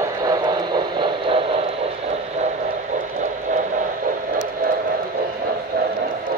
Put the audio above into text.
(no speech)